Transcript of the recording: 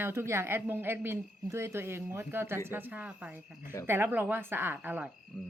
ทุกอย่างแอดมินด้วยตัวเองหมดก็จะช้าๆไปค่ะ ครับ แต่รับรองว่าสะอาดอร่อย อืม